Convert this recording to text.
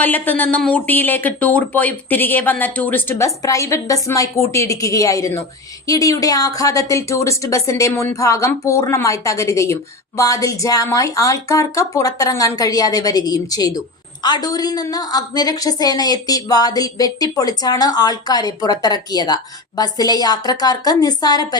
കൊല്ലത്ത് നിന്നും ഊട്ടിയിലേക്ക് ടൂർ പോയി തിരികെ വന്ന tourist bus private ബസ്സുമായി കൂട്ടിയിടിക്കുകയായിരുന്നു. ഇടിയുടെ ആഘാതത്തിൽ ടൂറിസ്റ്റ് ബസിന്റെ മുൻഭാഗം പൂർണ്ണമായി തകരുകയും വാതിൽ ജാമായി ആൾക്കാർക്ക് പുറത്തിറങ്ങാൻ കഴിയാതെ വരികയും ചെയ്തു. അടൂരിൽ നിന്ന് അഗ്നിരക്ഷസേന എത്തി വാതിൽ വെട്ടിപ്പൊളിച്ചാണ് ആൾക്കാരെ പുറത്തിറക്കിയത്. ബസ്സിലെ യാത്രക്കാർക്ക് നിസ്സാര.